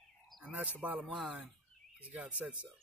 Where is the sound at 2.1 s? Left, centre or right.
Right.